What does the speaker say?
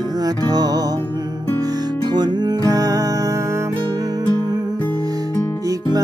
อทอง คนงาม อีก